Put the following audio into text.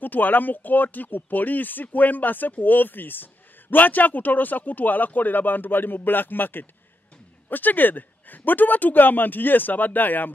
Kutwala mu kooti, ku poliisi, ku embassy, ku ofiisi. Lwaki akutolosa kutwala kukolera bantu bali mu black market? Okitegeede? Bwe tuba tugamba nti yes, abadde ayamba.